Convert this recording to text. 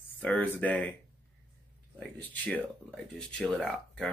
Thursday. Like, just chill. Like, just chill it out, okay?